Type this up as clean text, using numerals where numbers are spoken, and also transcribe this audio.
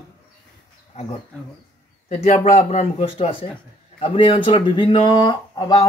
আগত। তেতিয়াৰ পৰা আপোনাৰ মুখস্থ আছে। আপুনি এই অঞ্চলৰ বিভিন্ন সভা।